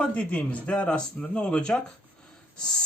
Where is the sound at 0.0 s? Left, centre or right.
Left.